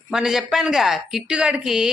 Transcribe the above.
మొన్న చెప్పానుగా కిట్టుగాడికి.